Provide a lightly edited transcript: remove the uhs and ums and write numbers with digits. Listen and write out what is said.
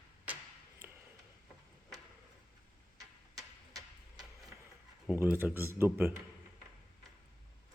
W ogóle tak z dupy.